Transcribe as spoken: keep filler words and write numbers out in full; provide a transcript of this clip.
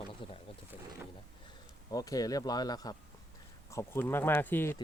ลักษณะก็จะเป็นอย่างนี้นะ โอเค เรียบร้อยแล้วครับ ขอบคุณมาก ๆ ที่ติด